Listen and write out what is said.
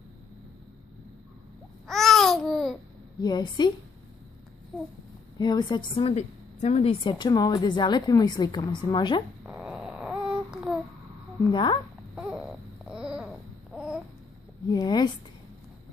Jesi? Evo sad ću samo da isečemo ovo, da zalepimo i slikamo se, može? Da? Jeste.